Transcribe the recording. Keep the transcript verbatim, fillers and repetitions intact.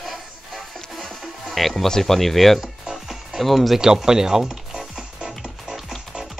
É, como vocês podem ver. Vamos aqui ao painel.